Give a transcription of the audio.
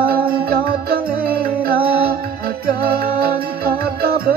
Kau terlena akan harta.